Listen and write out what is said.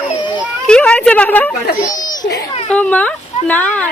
কি হয়েছে বাবা? ও মা, না।